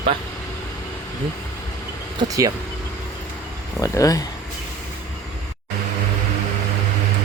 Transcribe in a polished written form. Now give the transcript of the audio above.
ไป กระเทียม หมดเอ้ย